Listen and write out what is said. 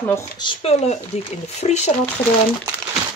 Nog spullen die ik in de vriezer had gedaan.